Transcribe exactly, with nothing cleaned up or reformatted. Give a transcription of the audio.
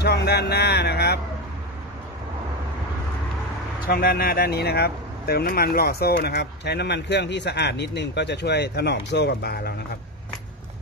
ช่องด้านหน้านะครับ ช่องด้านหน้าด้านนี้นะครับ เติมน้ำมันหล่อโซ่นะครับ ใช้น้ำมันเครื่องที่สะอาดนิดนึงก็จะช่วยถนอมโซ่กับบาร์เรานะครับ